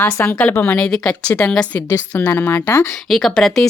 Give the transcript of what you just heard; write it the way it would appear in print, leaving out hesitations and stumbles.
ఆ సంకల్పం అనేది ఖచ్చితంగా సిద్ధిస్తుందన్నమాట. ఇక ప్రతి